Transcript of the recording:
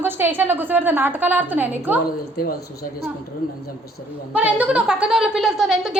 స్టేషన్లో కూర్చోబెడితే నాటకాలు ఆడుతున్నాయి నీకు. వాళ్ళు వెళ్తే వాళ్ళు సూసైడ్ చేసుకుంటారు, నన్ను చంపేస్తారు. మరి ఎందుకు నువ్వు పక్కన వాళ్ళ పిల్లలతో ఎందుకు?